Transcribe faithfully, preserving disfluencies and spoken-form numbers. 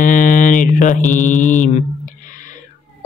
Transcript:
রহিম।